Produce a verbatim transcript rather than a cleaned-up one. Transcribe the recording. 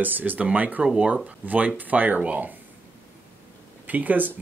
This is the Microwarp VoIP Firewall. Pika's